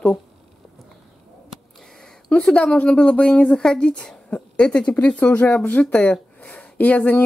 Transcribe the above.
Ну, сюда можно было бы и не заходить. Эта теплица уже обжитая. И я за нее